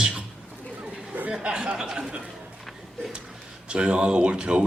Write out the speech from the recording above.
저희 영화가 올 겨울.